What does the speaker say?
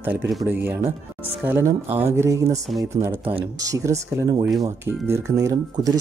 താല്പര്യപ്പെടുകയാണ്. സ്ഖലനം ആഗ്രഹിക്കുന്ന സമയത്ത് നടത്താനും ശീഘ്രസ്ഖലനം ഒഴിവാക്കി ദീർഘനേരം കുതിര